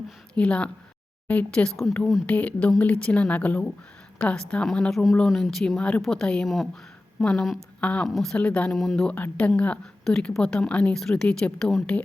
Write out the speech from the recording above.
ఇలా టైట్ చేసుకుంటూ ఉంటే దొంగిలించిన నగలు కాస్త మన రూమ్లో నుంచి మారిపోతాయేమో, మనం ఆ ముసలి దాని ముందు అడ్డంగా దొరికిపోతాం అని శృతి చెప్తూ ఉంటే.